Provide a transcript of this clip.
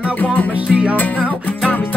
I want Mashiach now. Time.